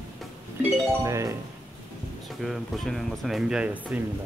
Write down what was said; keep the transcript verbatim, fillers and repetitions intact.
네, 지금 보시는 것은 엠비아이에스입니다.